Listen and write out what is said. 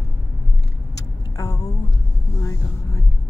Oh my God.